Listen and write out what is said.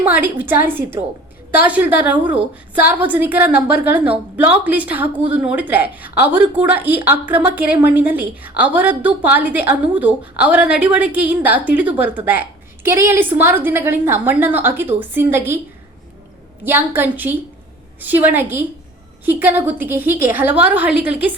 ಮಾಡಿ ವಿಚಾರಿಸಿದ್ರು. ತಹಶೀಲ್ದಾರ್ ಅವರು ಸಾರ್ವಜನಿಕರ ನಂಬರ್ಗಳನ್ನು ಬ್ಲಾಕ್ ಲಿಸ್ಟ್ ಹಾಕುವುದು ನೋಡಿದ್ರೆ ಅವರು ಕೂಡ ಈ ಅಕ್ರಮ ಕೆರೆ ಮಣ್ಣಿನಲ್ಲಿ ಅವರದ್ದು ಪಾಲಿದೆ ಅನ್ನುವುದು ಅವರ ನಡವಳಿಕೆಯಿಂದ ತಿಳಿದು ಬರುತ್ತದೆ. ಕೆರೆಯಲ್ಲಿ ಸುಮಾರು ದಿನಗಳಿಂದ ಮಣ್ಣನ್ನು ಅಗೆದು ಸಿಂದಗಿ, ಯಾಂಕಂಚಿ, ಶಿವಣಗಿ, ಹಿಕ್ಕನಗುತ್ತಿಗೆ ಹೀಗೆ ಹಲವಾರು ಹಳ್ಳಿಗಳಿಗೆ.